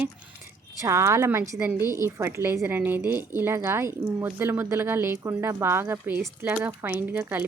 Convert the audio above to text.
చాలా మంచిదండి ఈ ఫర్టిలైజర్ అనేది. ఇలాగా ముద్దలు ముద్దలుగా లేకుండా బాగా పేస్ట్ లాగా ఫైన్గా కలిపి.